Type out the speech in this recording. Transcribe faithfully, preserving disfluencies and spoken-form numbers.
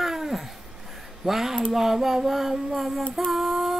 ンワンワンワンワンワンワンワン。